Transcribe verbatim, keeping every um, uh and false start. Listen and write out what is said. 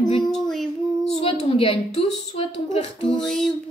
But. Soit on gagne tous, soit on perd tous.